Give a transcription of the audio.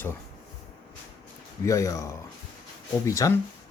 위하여 오비잔.